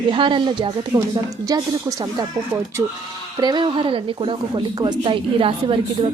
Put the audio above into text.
విహారాల్లో జాగ్రత్తగా ఉండడం, విద్యార్థులకు శ్రమ తప్పకపోవచ్చు. ప్రేమ వ్యవహారాలన్నీ కూడా ఒక కొలిక్కి వస్తాయి. ఈ రాశి వారికి ఇది.